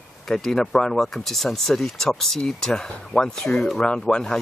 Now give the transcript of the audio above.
Okay, Deena Bryan, welcome to Sun City. Top seed, one through round one. How